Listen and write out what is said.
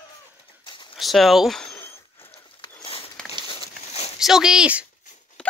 So, Silkies!